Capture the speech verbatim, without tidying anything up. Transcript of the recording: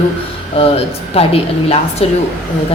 പടി അല്ലെങ്കിൽ ലാസ്റ്റ് ഒരു.